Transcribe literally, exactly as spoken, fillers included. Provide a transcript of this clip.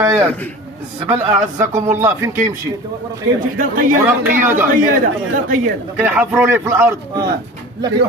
الزبل أعزكم الله فين كيمشي؟ كيمشي حدا القيادة. ورا القيادة. القيادة حدا القيادة. كيحفروا ليه في الأرض. آه. لا.